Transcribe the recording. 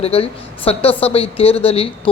அவர்கள் சட்டசபை தேர்தலில்.